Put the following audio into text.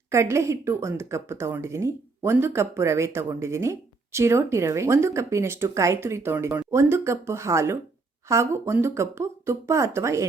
ಕಡಲೆ ಹಿಟ್ಟು 1 ಕಪ್ಪು ತೊಗೊಂಡಿದ್ದೀನಿ. 1 ಕಪ್ಪು ರವೆ ತೊಗೊಂಡಿದ್ದೀನಿ, ಚಿರೋಟಿ ರವೆ. 1 ಕಪ್ಪಿನಷ್ಟು ಕಾಯಿ ತುರಿ ತೊಗೊಂಡಿದ್ದೀನಿ. 1 ಕಪ್ಪು ಹಾಲು ಹಾಗೂ 1 ಕಪ್ಪು ತುಪ್ಪ ಅಥವಾ ಎಣ್ಣೆ.